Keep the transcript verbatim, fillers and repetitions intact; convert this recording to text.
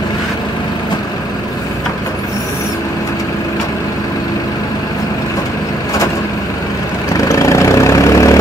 (no speech)